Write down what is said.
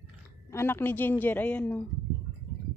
Anak ni Ginger, ayan oh.